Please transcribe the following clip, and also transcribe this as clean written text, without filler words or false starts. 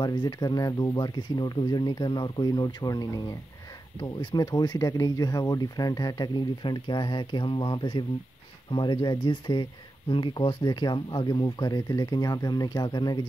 बार visit करना है, दो बार किसी नोड को विज़िट नहीं करना और कोई नोड छोड़नी नहीं है। तो इसमें थोड़ी सी टेक्निक जो है वो डिफरेंट है। टेक्निक डिफरेंट क्या है कि हम वहाँ पे सिर्फ हमारे जो एजेस थे उनकी कॉस्ट देके हम आगे मूव कर रहे थे, लेकिन यहाँ पे हमने क्या करना है कि।